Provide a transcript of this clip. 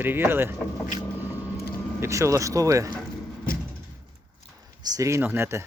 Перевірили. Якщо влаштовує, серійно гнете.